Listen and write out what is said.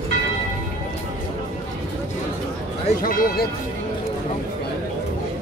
Ich habe auch jetzt.